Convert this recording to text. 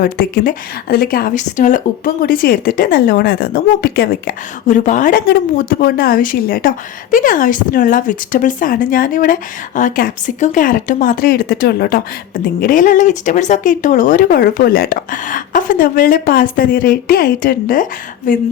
എടുത്തേക്കുന്നത്. അതിലേക്ക് ആവശ്യത്തിനുള്ള ഉപ്പും കൂടി ചേർത്തിട്ട് നല്ലോണം അതൊന്ന് മൂപ്പിക്കാൻ വെക്കുക. ഒരുപാട് അങ്ങോട്ട് മൂത്ത് പോകേണ്ട ആവശ്യമില്ല കേട്ടോ. പിന്നെ ആവശ്യത്തിനുള്ള വെജിറ്റബിൾസാണ് ഞാനിവിടെ ക്യാപ്സിക്കം ക്യാരറ്റും മാത്രമേ എടുത്തിട്ടുള്ളൂ കേട്ടോ. അപ്പം നിങ്ങളുടെ കയ്യിലുള്ള വെജിറ്റബിൾസൊക്കെ ഇട്ടോളൂ, ഒരു കുഴപ്പമില്ല കേട്ടോ. അപ്പം നമ്മളുടെ പാസ്ത റെഡി ആയിട്ടുണ്ട്.